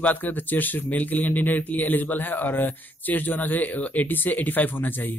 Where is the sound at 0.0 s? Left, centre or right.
Left.